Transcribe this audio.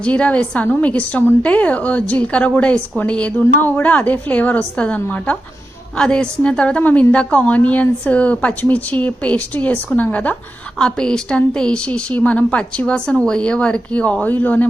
జీరా వేసాను. మీకు ఇష్టం ఉంటే జీలకర్ర కూడా వేసుకోండి, ఏది ఉన్నా కూడా అదే ఫ్లేవర్ వస్తుంది అనమాట. అది వేసిన తర్వాత మనం ఇందాక ఆనియన్స్ పచ్చిమిర్చి పేస్ట్ చేసుకున్నాం కదా, ఆ పేస్ట్ అంతా వేసేసి మనం పచ్చివాసన పోయే వరకు ఆయిల్లోనే.